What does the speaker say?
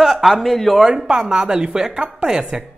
A melhor empanada ali foi a caprese.